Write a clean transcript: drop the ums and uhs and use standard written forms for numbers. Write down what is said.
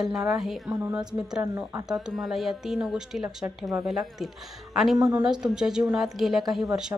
बदलणार आहे. म्हणूनच मित्रांनो, आता तुम्हाला या तीन गोष्टी लक्षात ठेवाव्या लागतील आणि म्हणूनच तुमच्या जीवनात गेल्या काही वर्षा.